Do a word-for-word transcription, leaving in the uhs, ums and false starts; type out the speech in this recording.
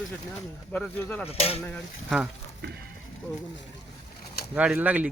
आम्ही बरेच दिवस झाला आता पळायला नाही गाडी. हां, गाडीला लागली.